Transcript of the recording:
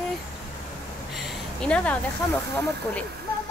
Y nada, os dejamos, que vamos al cole.